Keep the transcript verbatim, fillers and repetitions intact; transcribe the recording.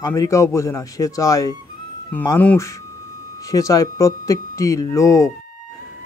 আমেরিকাও বোঝে না। সে চায় মানুষ, সে চায় প্রত্যেকটি লোক।